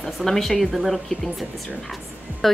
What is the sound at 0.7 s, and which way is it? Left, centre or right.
A woman's voice, centre.